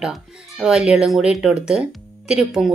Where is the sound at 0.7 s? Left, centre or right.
Right.